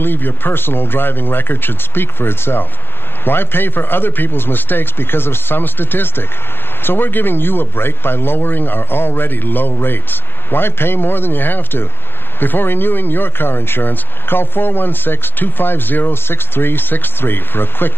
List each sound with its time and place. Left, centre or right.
0.0 s speech: left